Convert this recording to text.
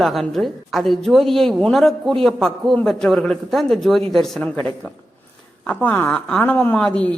அகன்று அது ஜோதியை உணரக்கூடிய பக்குவம் பெற்றவர்களுக்கு தான் இந்த ஜோதி தரிசனம் கிடைக்கும். அப்போ ஆணவமாதி